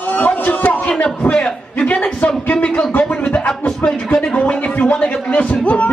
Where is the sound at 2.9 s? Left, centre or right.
Left.